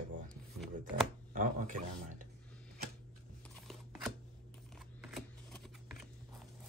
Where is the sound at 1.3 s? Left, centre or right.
Right.